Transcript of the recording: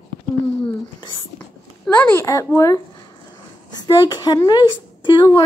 Many Edward Snake Henry Stewart.